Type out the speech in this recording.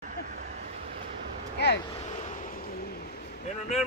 Go. And remember.